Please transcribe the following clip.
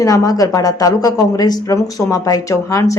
ગરબાડા તાલુકા કોંગ્રેસ પ્રમુખ સોમાભાઈ ચૌહાણ.